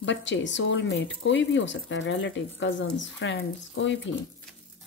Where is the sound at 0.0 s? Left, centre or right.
Left.